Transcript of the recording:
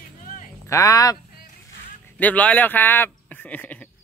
ครับ เรียบร้อยแล้วครับ